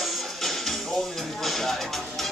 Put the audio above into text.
Golden is the guy.